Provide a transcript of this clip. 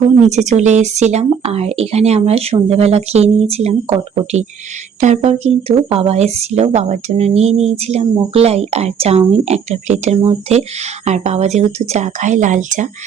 নিচে চলে এসেছিলাম, আর এখানে আমরা সন্ধ্যেবেলা খেয়ে নিয়েছিলাম কটকটি। তারপর কিন্তু বাবা এসেছিল, বাবার জন্য নিয়ে নিয়েছিলাম মোগলাই আর চাউমিন একটা প্লেটের মধ্যে। আর বাবা যেহেতু চা খায়, লাল চা।